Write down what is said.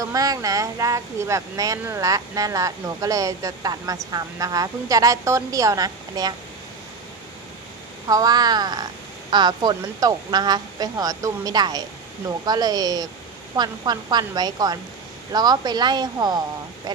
มากนะ รากคือแบบแน่นละแน่นละ หนูก็เลยจะตัดมาชำนะคะ เพิ่งจะได้ต้นเดียวนะอันเนี้ย เพราะว่า ฝนมันตกนะคะ ไปห่อตุ้มไม่ได้ หนูก็เลยควันควันควันไว้ก่อน แล้วก็ไปไล่ห่อไป